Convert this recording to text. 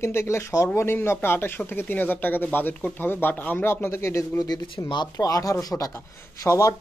কিনতে গেলে সর্বনিম্ন আপনার 2800 থেকে 3000 টাকাতে বাজেট করতে হবে, বাট আমরা আপনাদেরকে এই ড্রেসগুলো দিয়ে দিচ্ছি মাত্র 1800 টাকা। সবার।